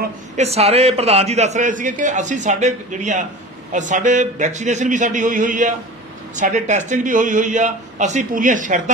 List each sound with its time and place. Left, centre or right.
0.4 s a man's voice: right